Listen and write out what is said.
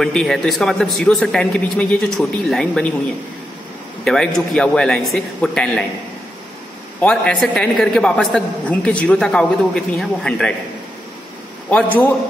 20 है, तो इसका मतलब 0 से 10 के बीच में ये जो छोटी लाइन बनी हुई है, डिवाइड जो किया हुआ है लाइन से, वो 10 लाइन है। और ऐसे 10 करके वापस तक घूम के 0 तक आओगे तो वो कितनी है, वो 100 है। और जो